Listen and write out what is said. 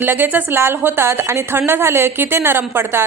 लगेचच लाल होतात आणि थंड झाले की ते नरम पडतात.